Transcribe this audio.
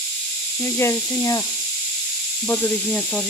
यो garage चाहिँ यहाँ बजारदेखि यहाँ चढेर।